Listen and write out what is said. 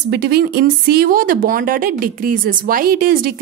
Between in CO the bond order decreases. Why it is decreasing?